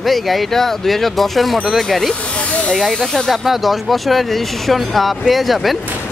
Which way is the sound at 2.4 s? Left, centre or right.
Left.